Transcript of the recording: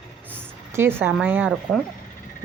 செமையாக இருக்கும்.